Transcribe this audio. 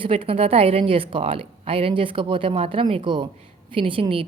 పెట్టుకున్న తర్వాత ఐరన్ చేసుకోవాలి. ఐరన్ చేసుకోకపోతే మాత్రం మీకు ఫినిషింగ్ నీట్.